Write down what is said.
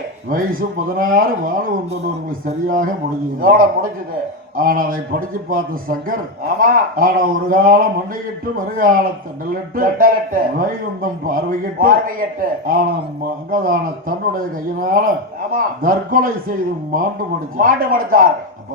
வயசு 16 வாழ 90 சரியாக முடிஞ்சது. இதோட முடிஞ்சது. ஆனா அதை படிச்சு பார்த்த சங்கர், ஆமா, ஆனா ஒரு காலம் மண்டையிட்டு மறுகால தண்டலிட்டு வைகுந்தம் பார்வையிட்டு ஆனா அங்கதான தன்னுடைய கையினால தற்கொலை செய்து மாண்டு மடிச்சார். மாண்டு மடிச்சார்.